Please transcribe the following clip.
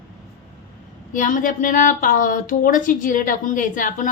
यामध्ये आपल्याला थोडंसे जिरे टाकून घ्यायचं आहे. आपण.